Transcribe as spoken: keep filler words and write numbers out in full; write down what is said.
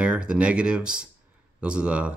There, the negatives. Those are the